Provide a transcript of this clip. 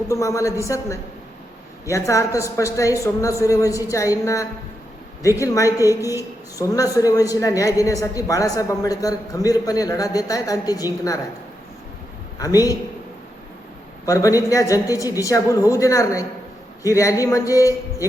कुटुंब आम्हाला दिसत नाही. याचा अर्थ स्पष्ट आहे, सोमनाथ सूर्यवंशीच्या आईंना देखील माहिती आहे की सोमनाथ सूर्यवंशीला न्याय देण्यासाठी बाळासाहेब आंबेडकर खंबीरपणे लढा देत आहेत आणि ते जिंकणार आहेत. आम्ही परभणीतल्या जनतेची दिशाभूल होऊ देणार नाही. ही रॅली म्हणजे.